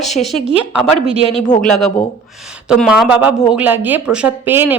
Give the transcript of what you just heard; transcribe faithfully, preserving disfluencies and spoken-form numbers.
শেষে গিয়ে আবার বিরিয়ানি ভোগ লাগাবো। তো মা বাবা ভোগ লাগিয়ে প্রসাদ পেয়ে নেবে।